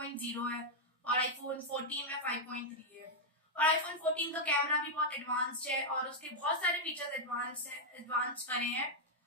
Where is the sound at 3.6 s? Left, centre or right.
Centre.